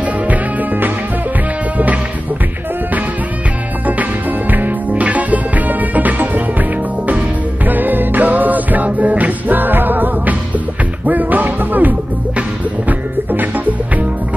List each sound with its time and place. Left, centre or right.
0.3 s music: right
3.8 s music: right
7.6 s music: right